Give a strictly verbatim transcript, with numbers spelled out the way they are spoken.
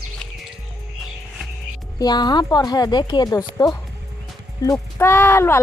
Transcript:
यहाँ पर है देखिए दोस्तों लुक्का।